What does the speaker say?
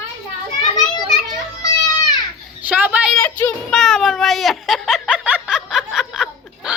সবাই রে চুম্মা আমার ভাইয়া।